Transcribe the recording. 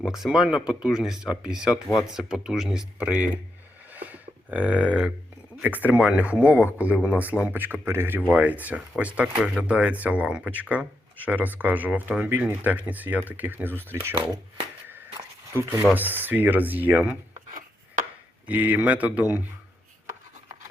Максимальна потужність, а 50 Вт — це потужність при екстремальних умовах, коли у нас лампочка перегрівається. Ось так виглядає ця лампочка. Ще раз кажу, в автомобільній техніці я таких не зустрічав. Тут у нас свій роз'єм. І методом